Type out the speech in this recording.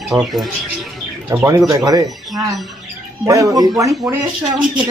ওকে, বনি কোথায়, ঘরে? হ্যাঁ, বনি পড়ে এসছে, এখন খেতে।